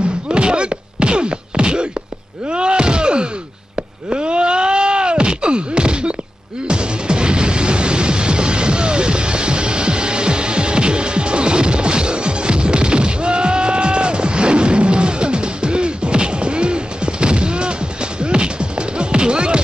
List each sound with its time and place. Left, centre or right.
0.3 s a sound: right
2.5 s slam: right
3.7 s wail: right
6.7 s music: right